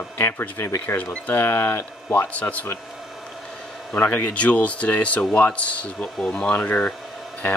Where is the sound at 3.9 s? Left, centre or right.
Left.